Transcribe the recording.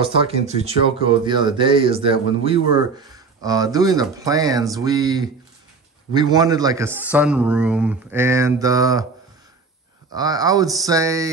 Was talking to Chioko the other day is that when we were doing the plans, we wanted like a sunroom, and I would say